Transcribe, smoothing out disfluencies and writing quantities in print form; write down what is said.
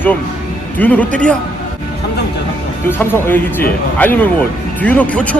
좀 Do you know 롯데리아? 삼성 있잖아, 삼성. 그 삼성 여기 있지. 아니면 뭐 Do you know 교촌?